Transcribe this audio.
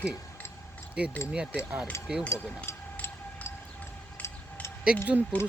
এ দুনিয়াতে আর কেউ হবে না। একজন পুরুষ।